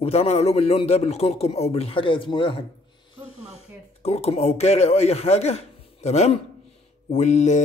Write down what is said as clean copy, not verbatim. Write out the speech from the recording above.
وبيتعمل عليهم اللون ده بالكركم أو بالحاجة اسمه إيه يا حاج؟ كركم أو كاري. كركم أو كاري أو اي حاجة، تمام.